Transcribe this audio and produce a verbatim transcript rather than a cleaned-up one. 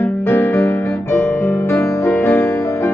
(no speech)